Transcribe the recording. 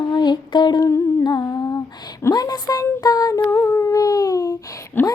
ఎక్కడున్నా మనసంతా నువ్వే.